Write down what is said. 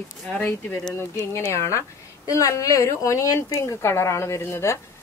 Rate വരുന്നത് നോക്കി ഇങ്ങനെയാണ്. ഇത് നല്ലൊരു ഒനിയൻ പിങ്ക് കളറാണ് വരുന്നത്.